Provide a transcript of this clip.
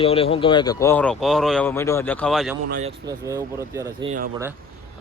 ઓલે શું કહેવાય કે કોહરો કોહરો હવે માંડ્યો છે દેખાવા. જમુના એક્સપ્રેસ વે ઉપર અત્યારે છે આપણે.